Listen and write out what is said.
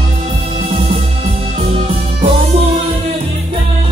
¿Cómo van a evitar?